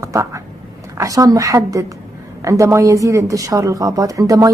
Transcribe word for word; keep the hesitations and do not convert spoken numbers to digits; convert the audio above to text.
عشان نحدد عندما يزيد انتشار الغابات، عندما.